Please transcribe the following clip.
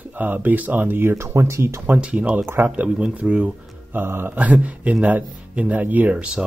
based on the year 2020 and all the crap that we went through in that year. So.